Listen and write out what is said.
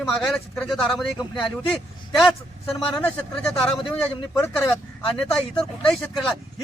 मागायला शेतकऱ्यांच्या दारामध्ये ही कंपनी आली होती, त्याच सन्मानानं शेतकऱ्यांच्या दारामध्ये येऊन या जमिनी परत कराव्यात, अन्यथा इतर कुठल्याही शेतकऱ्याला ही.